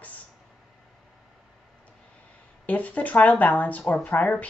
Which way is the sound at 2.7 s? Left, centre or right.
Left.